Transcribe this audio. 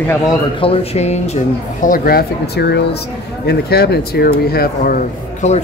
We have all of our color change and holographic materials. In the cabinets here, we have our color